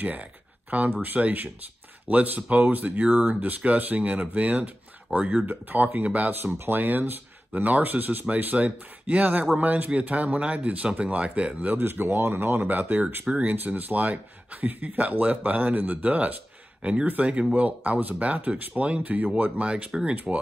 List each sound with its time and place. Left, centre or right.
0.0 s speech: right
6.3 s speech: right
11.8 s speech: right
19.6 s speech: right